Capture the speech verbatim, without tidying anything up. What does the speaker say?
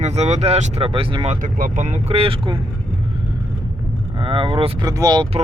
Не заведеш, треба знімати клапанну кришку. Е, В розпредвал.